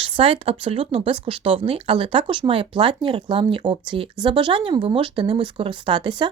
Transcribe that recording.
Сайт абсолютно безкоштовний, але також має платні рекламні опції. За бажанням ви можете ними скористатися.